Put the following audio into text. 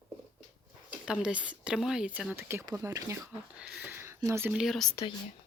Там десь тримається на таких поверхнях, а на землі розтає.